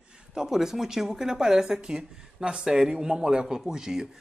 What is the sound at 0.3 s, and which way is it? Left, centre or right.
Speech, centre.